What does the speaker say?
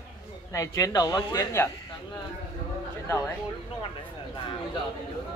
Này chuyến đầu bác Chiến nhỉ? Chuyến đầu ấy.